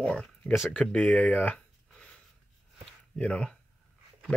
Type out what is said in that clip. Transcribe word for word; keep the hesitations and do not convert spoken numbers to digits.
I guess it could be a, uh, you know,